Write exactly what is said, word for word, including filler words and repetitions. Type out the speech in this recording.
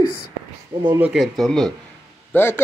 One more look at it though. Look. Back